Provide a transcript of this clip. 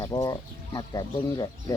บ่มักกะเบิ่งก็แล้ว